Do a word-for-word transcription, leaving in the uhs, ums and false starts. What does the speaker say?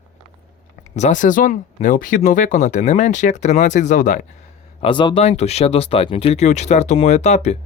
За сезон необхідно виконати не менше як тринадцять завдань. А завдань тут ще достатньо, тільки у четвертому етапі.